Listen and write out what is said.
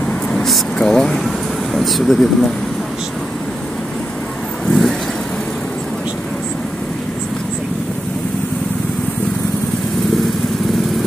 Скала отсюда видна.